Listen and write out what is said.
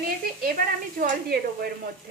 নিয়েছি। এবার আমি জল দিয়ে দেবো এর মধ্যে।